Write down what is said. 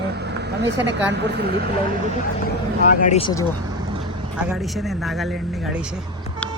અમે છે ને કાનપુરથી લિફ્ટ લઈ લીધી હતી. આ ગાડી છે, જુઓ, આ ગાડી છે ને નાગાલેન્ડની ગાડી છે.